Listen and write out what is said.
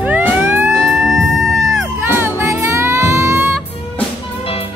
Go, Bea!